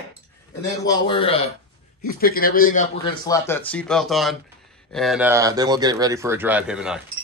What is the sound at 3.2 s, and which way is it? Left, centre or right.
Speech, centre.